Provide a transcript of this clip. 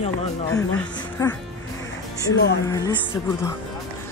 Yalarla Allah. Şöyle size buradan.